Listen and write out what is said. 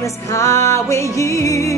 This highway you.